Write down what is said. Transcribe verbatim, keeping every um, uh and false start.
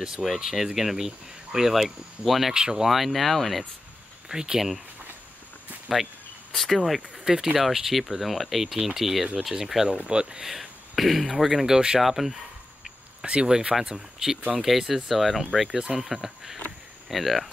To switch. It's gonna be, we have like one extra line now, and it's freaking like still like fifty dollars cheaper than what A T and T is, which is incredible. But we're gonna go shopping, see if we can find some cheap phone cases so I don't break this one. And uh,